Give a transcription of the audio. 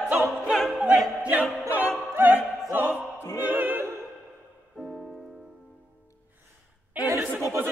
Tendre, oui, bien. Elle se compose.